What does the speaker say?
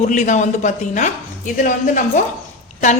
உருளி தான் வந்து பார்த்தீங்கன்னா இதில் வந்து நம்ம தண்ணி.